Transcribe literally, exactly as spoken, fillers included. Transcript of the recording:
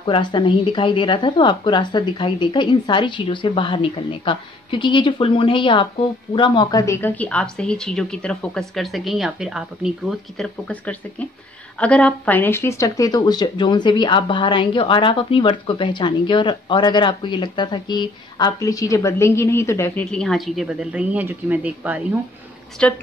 आपको रास्ता नहीं दिखाई दे रहा था तो आपको रास्ता दिखाई देगा इन सारी चीज़ों से बाहर निकलने का, क्योंकि ये जो फुल मून है ये आपको पूरा मौका देगा कि आप सही चीज़ों की तरफ फोकस कर सकें या फिर आप अपनी ग्रोथ की तरफ फोकस कर सकें। अगर आप फाइनेंशियली स्टक थे तो उस जोन से भी आप बाहर आएंगे और आप अपनी वर्थ को पहचानेंगे। और और अगर आपको ये लगता था कि आपके लिए चीज़ें बदलेंगी नहीं तो डेफिनेटली यहाँ चीज़ें बदल रही हैं, जो कि मैं देख पा रही हूँ। स्टक।